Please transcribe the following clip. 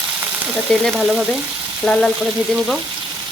এটা তেলে ভালোভাবে লাল লাল করে ভেজে নিব।